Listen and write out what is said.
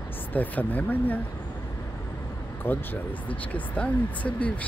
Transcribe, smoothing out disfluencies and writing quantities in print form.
Stefan Nemanja kod železničke stanice bivše.